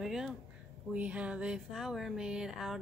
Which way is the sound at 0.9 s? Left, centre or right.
Centre.